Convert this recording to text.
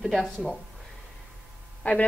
the decimal. I have an